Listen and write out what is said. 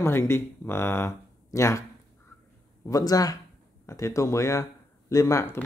Màn hình đi mà nhạc vẫn ra. Thế tôi mới lên mạng tôi.